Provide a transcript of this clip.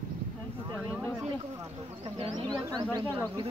Venir ya cuando haya lo.